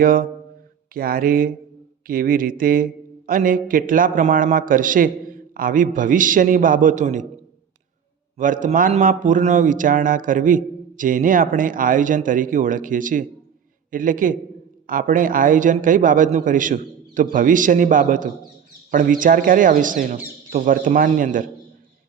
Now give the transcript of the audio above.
ક્યારે, કેવી રીતે અને કેટલા પ્રમાણમાં કરશે આવી ભવિષ્યની બાબતોને વર્તમાનમાં પૂર્ણ વિચારણા કરવી, જેને આપણે આયોજન તરીકે ઓળખીએ છીએ. એટલે કે આપણે આયોજન કઈ બાબતનું કરીશું? તો ભવિષ્યની બાબતો. પણ વિચાર ક્યારે આવશે એનો? તો વર્તમાનની અંદર.